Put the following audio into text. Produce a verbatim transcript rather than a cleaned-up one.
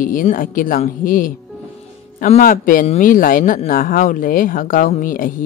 In akilang hi. Ama pen mi lai nat na hau le hagau mi a hi.